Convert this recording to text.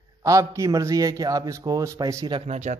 आपकी मर्ज़ी है कि आप इसको स्पाइसी रखना चाहते।